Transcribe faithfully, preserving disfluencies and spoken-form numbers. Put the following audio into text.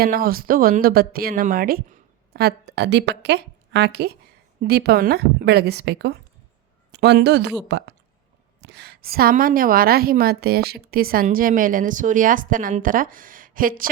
ಹೊಸದು ಒಂದು ಬತ್ತಿಯನ್ನು ಮಾಡಿ ಆ ದೀಪಕ್ಕೆ ಹಾಕಿ ದೀಪವನ್ನು ಬೆಳಗಿಸಬೇಕು. ಒಂದು ಧೂಪ. ಸಾಮಾನ್ಯ ವಾರಾಹಿ ಮಾತೆಯ ಶಕ್ತಿ ಸಂಜೆ ಮೇಲೆ, ಅಂದರೆ ಸೂರ್ಯಾಸ್ತ ನಂತರ ಹೆಚ್ಚು.